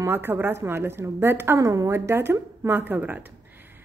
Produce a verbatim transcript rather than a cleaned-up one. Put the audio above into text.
ማከብራት ማለት ነው። በጣም ነው መወዳትም ማከብራትም።